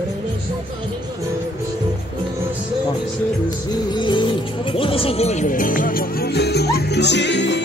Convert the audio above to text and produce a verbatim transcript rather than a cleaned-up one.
Bota essa voz, galera.